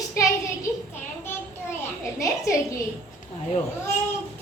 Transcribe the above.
ഇഷ്ടായി ചോയ്ക്ക്, നേരെ ചോയ്ക്ക്. ആയോ?